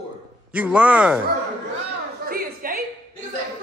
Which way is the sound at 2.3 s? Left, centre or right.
Right.